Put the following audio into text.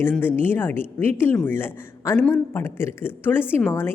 எழுந்து நீராடி வீட்டில் உள்ள அனுமன் படத்திற்கு துளசி மாலை.